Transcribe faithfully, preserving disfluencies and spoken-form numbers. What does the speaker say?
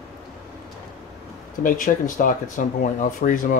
To make chicken stock at some point. I'll freeze them up.